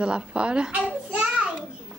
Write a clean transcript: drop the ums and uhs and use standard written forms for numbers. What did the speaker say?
Lá fora.